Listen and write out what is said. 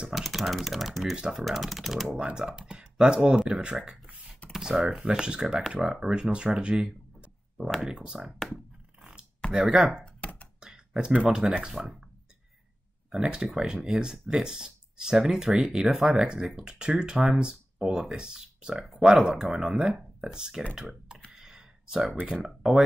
A bunch of times and like move stuff around until it all lines up. But that's all a bit of a trick. So let's just go back to our original strategy, the line at equal sign. There we go. Let's move on to the next one. Our next equation is this. 73 e to the 5x is equal to 2 times all of this. So quite a lot going on there. Let's get into it. So we can always